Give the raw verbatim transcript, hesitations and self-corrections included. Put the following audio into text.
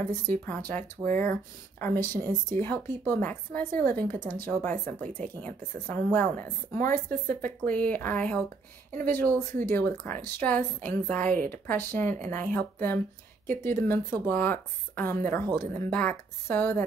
Of the Stew Project, where our mission is to help people maximize their living potential by simply taking emphasis on wellness. More specifically, I help individuals who deal with chronic stress, anxiety, depression, and I help them get through the mental blocks um, that are holding them back so that